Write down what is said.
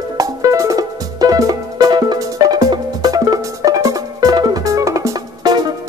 (no speech)